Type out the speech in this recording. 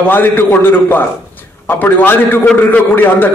வாதிட்டுக் கொண்டிருப்பார். அப்படி வாதிட்டுக் கொண்டிருக்கக்கூடிய அந்த